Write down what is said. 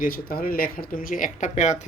দিয়েছে, তাহলে লেখার তুমি যে একটা প্যারা।